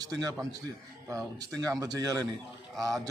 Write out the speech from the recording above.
ఉచితంగా అందజేయాలని ఆ.